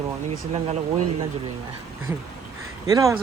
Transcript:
நீங்கள் ஸ்ரீலங்காவில் ஓயில் தான் சொல்லுவீங்க. என்ன மாமா?